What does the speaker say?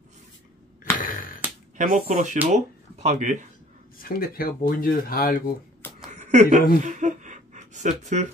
해머 크러쉬로 파괴. 상대패가 뭐인지도 다 알고 이런. 세트.